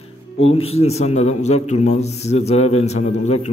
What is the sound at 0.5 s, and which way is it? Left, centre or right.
A man's voice, left.